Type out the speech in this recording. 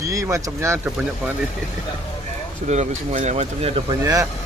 Macamnya ada banyak banget ini. Saudaraku semuanya, macamnya ada banyak.